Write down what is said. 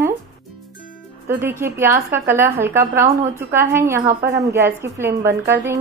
तो देखिए प्याज का कलर हल्का ब्राउन हो चुका है। यहाँ पर हम गैस की फ्लेम बंद कर देंगे।